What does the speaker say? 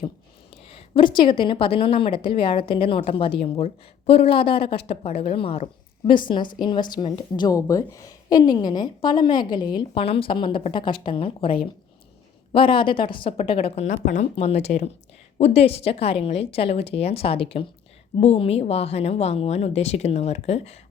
വൃശ്ചികത്തിന് 11-ാം ഇടത്തിൽ വ്യാഴത്തിന്റെ നോട്ടം പതിയുമ്പോൾ പൊരുളാധാര കഷ്ടപ്പാടുകൾ മാറും. Business, investment, job എന്നിങ്ങനെ പല മേഖലയിൽ പണം സംബന്ധപ്പെട്ട കഷ്ടങ്ങൾ കുറയും. വരാതെ തടസ്സപ്പെട്ട് കിടക്കുന്ന പണം വന്നു ചേരും. ഉദ്ദേശിച്ച കാര്യങ്ങളിൽ ചെലവ് ചെയ്യാൻ സാധിക്കും. ഭൂമി, വാഹനം വാങ്ങുവാൻ ഉദ്ദേശിക്കുന്നവർക്ക്.